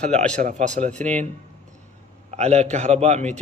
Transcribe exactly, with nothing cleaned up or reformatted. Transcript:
عشرة فاصلة اثنين على كهرباء.